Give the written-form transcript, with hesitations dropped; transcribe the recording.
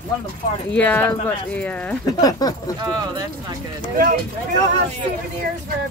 One of them farted. Yeah, but yeah. Oh, that's not good. Bill has souvenirs for